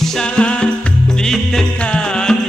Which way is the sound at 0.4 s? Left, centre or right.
Left.